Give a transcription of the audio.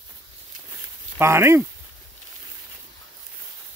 Find him.